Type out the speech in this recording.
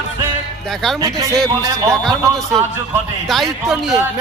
দেখার মতো সেভ মিষ্টি, দেখার মতো সেভ, দায়িত্ব নিয়ে।